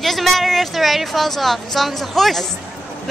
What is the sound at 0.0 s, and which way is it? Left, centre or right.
A woman's voice, centre.